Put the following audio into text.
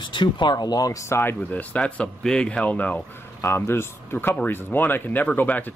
Two-part alongside with this. That's a big hell no. There's a couple reasons. One, I can never go back to